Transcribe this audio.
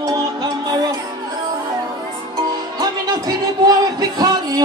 Walk and borrow. I mean, I see the boy if he call you.